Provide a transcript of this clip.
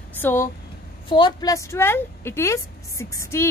So 4 plus 12, it is 16.